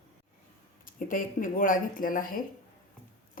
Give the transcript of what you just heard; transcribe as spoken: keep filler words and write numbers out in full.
इथं एक मी गोळा घेतलेला आहे.